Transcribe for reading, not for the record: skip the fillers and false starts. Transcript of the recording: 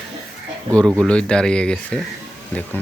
গরুগুলোই দাঁড়িয়ে গেছে, দেখুন।